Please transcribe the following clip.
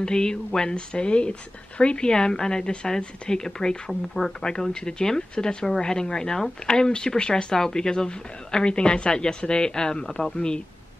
Wednesday, it's 3 p.m. and I decided to take a break from work by going to the gym. So that's where we're heading right now. I'm super stressed out because of everything I said yesterday about me.